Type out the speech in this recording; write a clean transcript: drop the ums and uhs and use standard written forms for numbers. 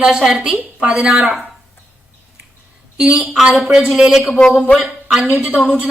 2016. ഇനി ആലപ്പുഴ ജില്ലയിലേക്ക് പോകുമ്പോൾ 594.